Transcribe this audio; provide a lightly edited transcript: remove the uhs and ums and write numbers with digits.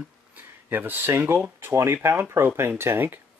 You have a single 20-pound propane tank.